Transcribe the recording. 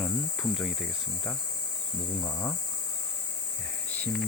품종이 되겠습니다. 무궁화.